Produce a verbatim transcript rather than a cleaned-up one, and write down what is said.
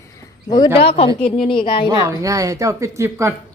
บ่อึดดอกของกินอยู่นี่ไกนะ ว่าง่ายๆให้เจ้าปิดคลิปก่อน